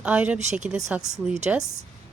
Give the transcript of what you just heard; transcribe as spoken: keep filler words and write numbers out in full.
Ayrı bir şekilde saksılayacağız.